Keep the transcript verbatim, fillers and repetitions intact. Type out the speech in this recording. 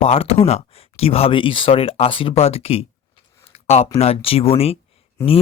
প্রার্থনা কিভাবে ঈশ্বরের আশীর্বাদকে আপনার জীবনে নিয়ে।